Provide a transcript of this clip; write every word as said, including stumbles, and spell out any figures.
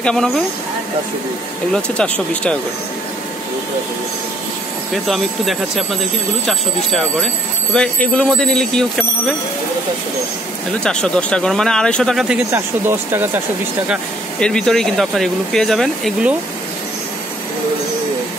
কেমন হবে? এগুলো হচ্ছে চারশো বিশ টাকা করে। ওকে, তো আমি একটু দেখাচ্ছি আপনাদেরকে, এগুলো চারশো বিশ টাকা করে। তবে এগুলোর মধ্যে নিলে কি কেমন হবে? এগুলো চারশো দশ টাকা করে, মানে আড়াইশো টাকা থেকে চারশো দশ টাকা, চারশো বিশ টাকা এর ভিতরেই কিন্তু আপনারা এগুলো পেয়ে যাবেন। এগুলো।